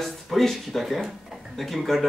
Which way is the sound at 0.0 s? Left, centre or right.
Centre.